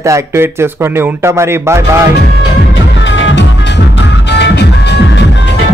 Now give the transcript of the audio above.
Activate చేసుకోండి. ఉంటా మరి, బాయ్ బాయ్.